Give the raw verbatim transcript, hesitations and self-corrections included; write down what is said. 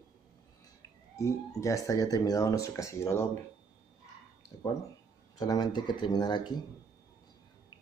Y ya estaría terminado nuestro casillero doble, ¿de acuerdo? Solamente hay que terminar aquí.